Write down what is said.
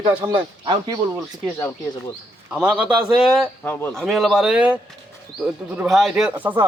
সামনে। এখন কি বলবো বল, কি হয়েছে এখন, কি হয়েছে বল। আমার কথা আছে। হ্যাঁ বল। আমি হলো বারে তোর ভাই, ঠিক আছে চাচা।